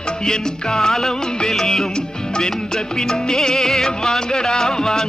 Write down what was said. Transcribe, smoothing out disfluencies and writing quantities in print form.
என் காலம் வெல்லும், வென்ற பின்னே வாங்கடா வாங்க.